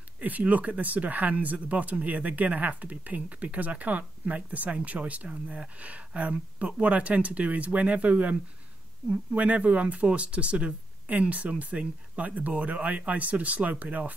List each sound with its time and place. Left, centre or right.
0.2 s speech: right